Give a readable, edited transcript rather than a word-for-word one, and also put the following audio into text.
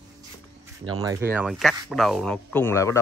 Dòng này khi nào mình cắt bắt đầu nó cung lại bắt đầu.